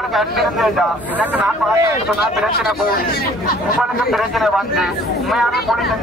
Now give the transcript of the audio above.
அன்பிருந்தேன்டா எனக்கு நான் பார்த்தேன்னு சொன்னா பிரச்சனை போய் உங்களுக்கு பிரச்சனை வந்து உண்மையாவே போலீஸ்.